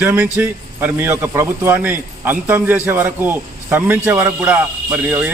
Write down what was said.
ఉద్యమించి మరి మీ యొక్క ప్రభుత్వాన్ని అంతం చేసే వరకు, స్తంభించే వరకు కూడా మరి.